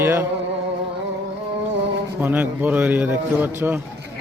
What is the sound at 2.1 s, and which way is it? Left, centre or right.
A man's voice, right.